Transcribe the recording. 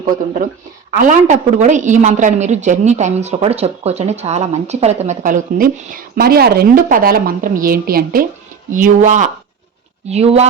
పోతుంటారు. అలాంటప్పుడు కూడా ఈ మంత్రాన్ని మీరు జర్నీ టైమింగ్స్లో కూడా చెప్పుకోవచ్చు అండి. చాలా మంచి ఫలితం అయితే కలుగుతుంది. మరి ఆ రెండు పదాల మంత్రం ఏంటి అంటే యువ యువ.